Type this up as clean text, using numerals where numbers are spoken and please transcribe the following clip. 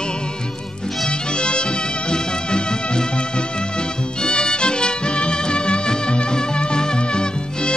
(no speech)